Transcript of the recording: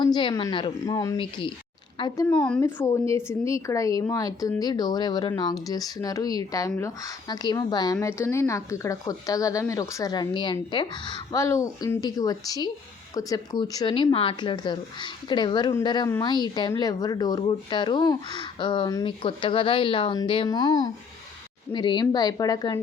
చేయమన్నారు మా మమ్మీకి. అయితే మా మమ్మీ ఫోన్ చేసింది, ఇక్కడ ఏమో అవుతుంది, డోర్ ఎవరో నాక్ చేస్తున్నారు ఈ టైంలో, నాకేమో భయం అవుతుంది, నాకు ఇక్కడ కొత్త కదా, మీరు ఒకసారి రండి అంటే వాళ్ళు ఇంటికి వచ్చి కొద్దిసేపు కూర్చొని మాట్లాడతారు. ఇక్కడ ఎవరు ఉండరమ్మా, ఈ టైంలో ఎవరు డోర్ కొట్టరు, మీకు కొత్త కదా ఇలా ఉందేమో, మీరు ఏం భయపడకండి.